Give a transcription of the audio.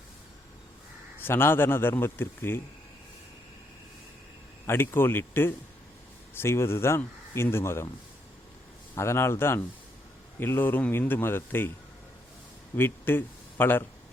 சனாதன தர்மத்திற்கு அடிக்கோலிட்டு செய்வதுதான் இந்து மதம். அதனால்தான் எல்லோரும் இந்து மதத்தை விட்டு பலர்.